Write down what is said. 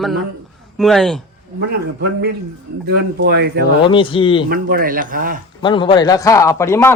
มันเมื่อย มันก็เพิ่นมีเดินปล่อยแต่ว่า โอ้มีที มันบ่ได้ราคา มันบ่ได้ราคาเอาปริมาณ